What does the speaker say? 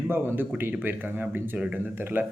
வெண்பா வந்து கூட்டிகிட்டு போயிருக்காங்க அப்படின்னு சொல்லிட்டு வந்து தெரில.